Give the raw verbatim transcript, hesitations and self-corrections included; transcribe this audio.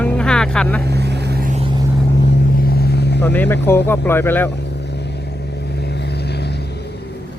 ทั้งห้าคันนะ ตอนนี้แมคโครก็ปล่อยไปแล้ว